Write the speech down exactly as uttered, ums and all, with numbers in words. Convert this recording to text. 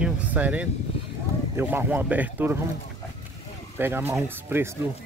Sereno. Deu mais uma abertura, vamos pegar mais uns preços do